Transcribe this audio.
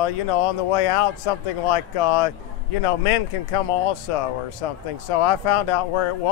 You know, on the way out, something like, you know, men can come also or something. So I found out where it